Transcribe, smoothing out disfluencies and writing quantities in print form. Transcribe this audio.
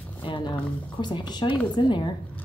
And of course I have to show you what's in there.